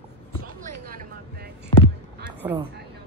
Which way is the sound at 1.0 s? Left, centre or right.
Right.